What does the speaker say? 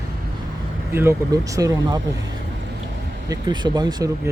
એ લોકો 150 યુરોના આપે, 2100 2200 રૂપિયા.